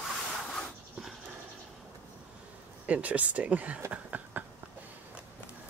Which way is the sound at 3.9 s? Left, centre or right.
Right.